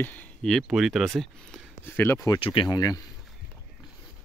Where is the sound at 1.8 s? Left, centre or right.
Left.